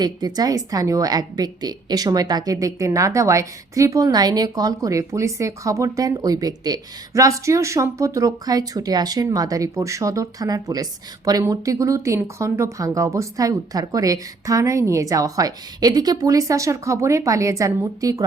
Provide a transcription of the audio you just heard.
দেখতে চায় স্থানীয় এক ব্যক্তি। এ সময় তাকে দেখতে না দেওয়ায় 999-এ কল করে পুলিশে খবর দেন ওই ব্যক্তি। রাষ্ট্রীয় সম্পদ রক্ষায় ছুটে আসেন মাদারীপুর সদর থানার পুলিশ। পরে মূর্তিগুলো তিন খণ্ড ভাঙ্গা অবস্থায় উদ্ধার করে থানায় নিয়ে যাওয়া হয়। এদিকে পুলিশ আসার খবরে পালিয়ে যান মূর্তি।